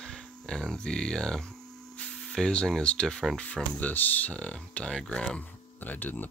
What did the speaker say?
And the phasing is different from this diagram that I did in the